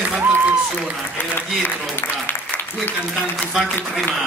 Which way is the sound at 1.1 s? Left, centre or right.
Left.